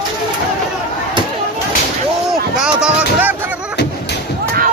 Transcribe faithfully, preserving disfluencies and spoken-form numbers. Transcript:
ও দাও দাও।